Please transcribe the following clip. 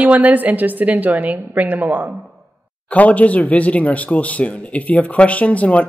Anyone that is interested in joining, bring them along. Colleges are visiting our school soon. If you have questions and want